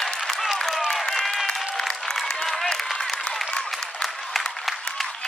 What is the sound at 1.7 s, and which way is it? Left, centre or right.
Applause, centre.